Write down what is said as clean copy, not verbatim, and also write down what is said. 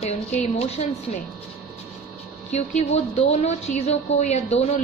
पे, उनके इमोशंस में, क्योंकि वो दोनों चीज़ों को या दोनों।